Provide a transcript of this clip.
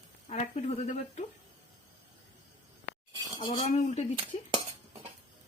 আর এক পিঠ হতে দেবো একটু। আবারও আমি উল্টে দিচ্ছি।